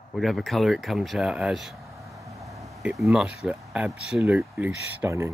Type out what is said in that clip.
Whatever colour it comes out as, it must look absolutely stunning.